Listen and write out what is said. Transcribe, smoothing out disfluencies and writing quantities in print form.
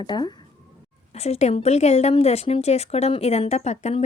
అసలు టెంపుల్కి వెళ్ళడం, దర్శనం చేసుకోవడం ఇదంతా పక్కన.